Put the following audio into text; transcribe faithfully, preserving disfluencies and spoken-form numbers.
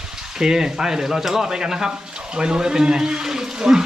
โอเคไปเดี๋ยวเราจะลอดไปกันนะครับ ไว้รู้ว่าเป็นไง